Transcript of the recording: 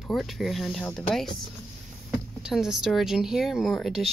Port for your handheld device. Tons of storage in here, more additional.